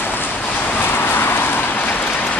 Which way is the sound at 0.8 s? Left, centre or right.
Left.